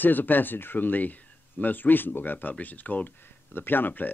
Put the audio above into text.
Here's a passage from the most recent book I published. It's called The Piano Player.